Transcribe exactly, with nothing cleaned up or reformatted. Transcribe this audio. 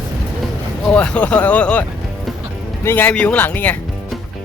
โอ้ยโอ้ยโอ้ยโอ้ย นี่ไงวิวข้างหลังนี่ไง